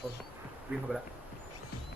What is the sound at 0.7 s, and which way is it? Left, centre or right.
Speech, right.